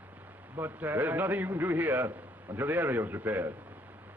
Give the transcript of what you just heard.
But There's nothing you can do here until the aerial's repaired.